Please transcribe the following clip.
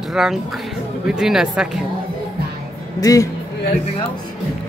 Drunk within a second. D. Anything else?